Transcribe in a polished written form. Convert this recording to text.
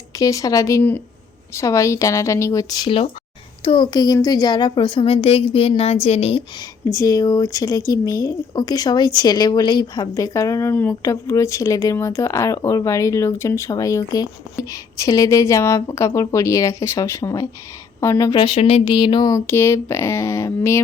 কে সারাদিন সবাই টানাটানি করছিল। তো ওকে কিন্তু যারা প্রথমে দেখবে না জেনে যে ও ছেলে কি মেয়ে, ওকে সবাই ছেলে বলেই ভাববে, কারণ ওর মুখটা পুরো ছেলেদের মতো। আর ওর বাড়ির লোকজন সবাই ওকে ছেলেদের জামা কাপড় পরিয়ে রাখে সব সময়। অন্নপ্রাশনের দিনও ওকে মেয়ের।